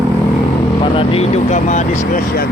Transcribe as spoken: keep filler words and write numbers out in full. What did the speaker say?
Para di jud ka madisgrasya.